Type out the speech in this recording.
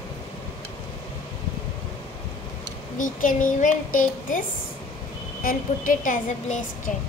We can even take this and put it as a bracelet.